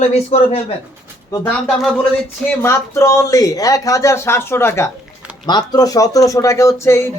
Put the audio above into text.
Miss করে ফেলবেন। তো দামটা আমরা বলে দিচ্ছি মাত্র অনলি 1700 টাকা, মাত্র 1700 টাকা হচ্ছে এই।